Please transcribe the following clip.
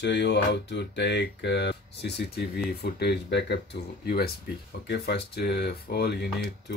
Show you how to take CCTV footage backup to USB. Okay, first of all you need to